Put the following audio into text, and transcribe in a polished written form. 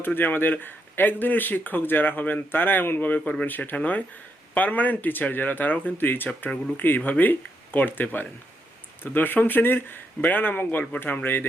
যে আমাদের একদিনের শিক্ষক যারা হবেন তারা এমনভাবে করবেন সেটা নয়, পার্মানেন্ট টিচার যারা তারাও কিন্তু এই চ্যাপ্টারগুলোকে এইভাবেই করতে পারেন। তো দশম শ্রেণীর বেড়া নামক গল্পটা আমরা এই।